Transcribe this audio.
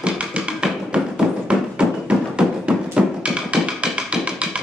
(no speech)